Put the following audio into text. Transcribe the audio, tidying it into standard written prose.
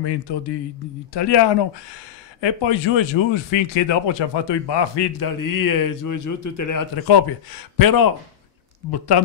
Italiano, e poi giù e giù finché dopo ci hanno fatto i baffi da lì e giù e giù tutte le altre copie. Però buttando